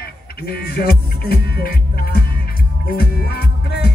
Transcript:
Eu já sei contar, vou aprender.